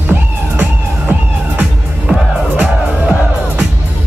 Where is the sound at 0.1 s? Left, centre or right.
Right.